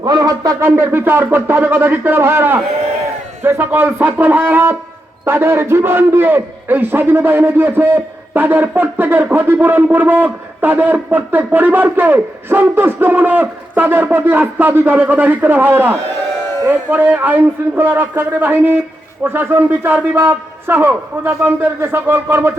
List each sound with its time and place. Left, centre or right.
0.0 s speech: right
0.6 s a man's voice: right